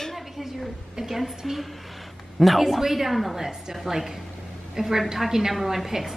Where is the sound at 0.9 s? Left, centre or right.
Centre.